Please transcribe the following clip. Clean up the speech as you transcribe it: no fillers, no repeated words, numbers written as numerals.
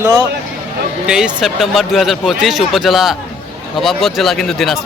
23 September 2025, উপজেলা নবাবগঞ্জ, জেলা কিন্তু দিনাজপুর।